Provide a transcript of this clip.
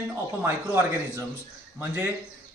Of a micro organisms म्हणजे.